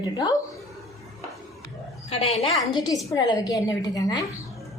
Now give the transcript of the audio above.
விட்டுட்டோம். கடாயில் 5 டீஸ்பூன் அளவுக்கு எண்ணெய் விட்டுக்கோங்க.